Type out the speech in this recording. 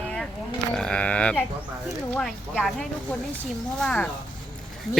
ครับ นี่แหละที่หนูอ่ะอยากให้ทุกคนได้ชิมเพราะว่า